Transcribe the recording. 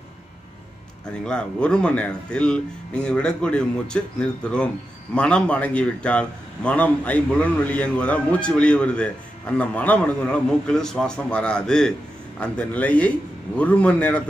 சரிங்களா? ஒரு மணி நேரத்தில் நீங்கள் விடக்கூடிய மூச்சு நிறுத்துறோம். மனம் அடங்கிவிட்டால், மனம் ஐம்புலன் வெளியேங்குவதால் மூச்சு வெளியே வருது. அந்த மனம் அடங்குவதால் மூக்கில் சுவாசம் வராது. அந்த நிலையை ஒரு மணி நேரத்தில்.